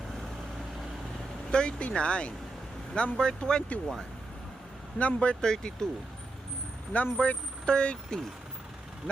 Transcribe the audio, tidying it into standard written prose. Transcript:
39, number 21, number 32, number 30,